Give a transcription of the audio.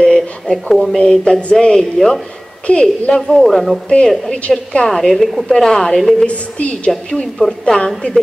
Come D'Azeglio, che lavorano per ricercare e recuperare le vestigia più importanti.